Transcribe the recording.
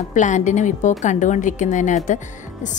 പ്ലാന്റിനും ഇപ്പോൾ കണ്ടുകൊണ്ടിരിക്കുന്നതിനകത്ത്.